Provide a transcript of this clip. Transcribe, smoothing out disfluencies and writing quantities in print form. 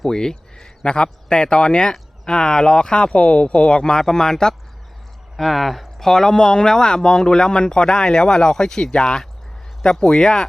ปุ๋ยนะครับ แต่ตอนเนี้ย รอข้าวโผล่ออกมาประมาณสัก พอเรามองแล้วอะมองดูแล้วมันพอได้แล้วอะเราค่อยฉีดยา แต่ปุ๋ยอะ